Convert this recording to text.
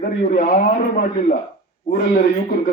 ಇವ್ರು ಯಾರು ಮಾಡ್ಲಿಲ್ಲ. ಊರಲ್ಲಿರೋ ಯುವಕರು.